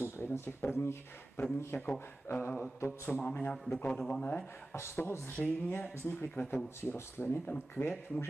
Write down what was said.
To je jeden z těch prvních jako to, co máme nějak dokladované. A z toho zřejmě vznikly kvetoucí rostliny. Ten květ může